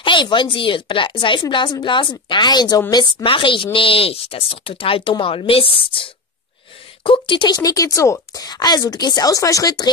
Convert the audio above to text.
Hey, wollen Sie Seifenblasen blasen? Nein, so Mist mache ich nicht. Das ist doch total dummer Mist. Guck, die Technik geht so. Also, du gehst Ausfallschritt,